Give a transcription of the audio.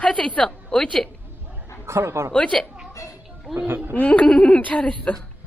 할 수 있어. 옳지. 걸어, 걸어. 옳지. 잘했어.